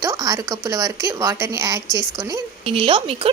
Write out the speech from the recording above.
6 కప్పుల వరకు వాటర్ని యాడ్ చేసుకొని దీనిలో మీకు